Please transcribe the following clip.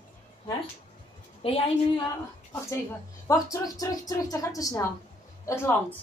Hè? Ben jij nu... Wacht even. Wacht, terug, terug, terug. Dat gaat te snel. Het land.